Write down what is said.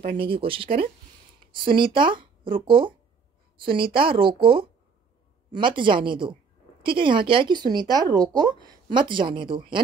पढ़ने की कोशिश करें। सुनीता रुको, सुनीता रोको मत जाने दो। ठीक है, यहाँ क्या है कि सुनीता रोको मत जाने दो, यानी।